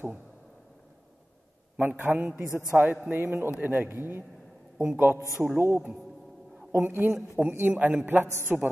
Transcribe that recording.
Tun. Man kann diese Zeit nehmen und Energie, um Gott zu loben, um ihm einen Platz zu bereiten.